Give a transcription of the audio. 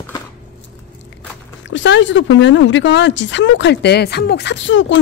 그리고 사이즈도 보면은 우리가 삽목할 때 삽목 삽수.